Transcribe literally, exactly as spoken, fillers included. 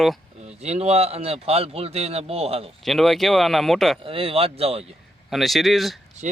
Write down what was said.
ઝીંડવા અને ફાલ ફૂલથી ને બહુ સારું. ઝીંડવા કેવા આના મોટા? એ વાત જવા દો. અને સિરીઝ?